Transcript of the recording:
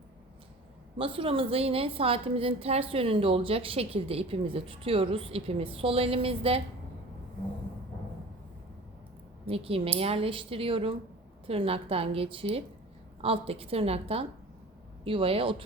Masuramızı yine saatimizin ters yönünde olacak şekilde ipimizi tutuyoruz. İpimiz sol elimizde. Mekiğime yerleştiriyorum. Tırnaktan geçip alttaki tırnaktan yuvaya oturtuyorum.